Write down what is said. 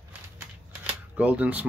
Golden